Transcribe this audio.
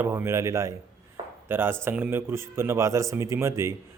भाव मिळालेला आहे. तर आज संगमनेर कृषी उत्पन्न बाजार समितीमध्ये.